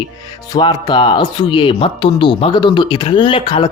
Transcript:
ಸ್ವಾರ್ಥ, ಅಸೂಯೆ, ಮತ್ತೊಂದು ಮಗದೊಂದು ಇದರಲ್ಲೇ ಕಾಲ.